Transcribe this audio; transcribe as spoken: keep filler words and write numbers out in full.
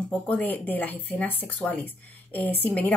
Un poco de, de las escenas sexuales, eh, sin venir a